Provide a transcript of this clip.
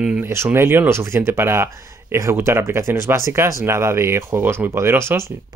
Es un Helion, lo suficiente para ejecutar aplicaciones básicas, nada de juegos muy poderosos.